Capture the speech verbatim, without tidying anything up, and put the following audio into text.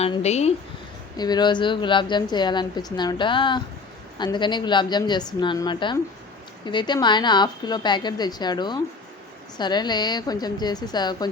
అండి. ఇవి రోజు గులాబ్ జామ్ చేయాలనిపించింది అనమాట, అందుకని గులాబ్ జామ్ చేస్తున్నాను అనమాట. ఇదైతే మా ఆయన half kilo packet తెచ్చాడు. సరేలే కొంచెం చేసి కొంచెం.